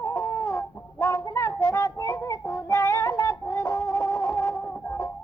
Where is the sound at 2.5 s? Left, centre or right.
Left.